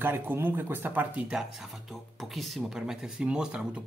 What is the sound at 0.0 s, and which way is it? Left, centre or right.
Speech, right.